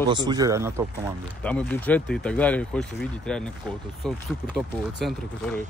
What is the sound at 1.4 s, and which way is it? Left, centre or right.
Speech, centre.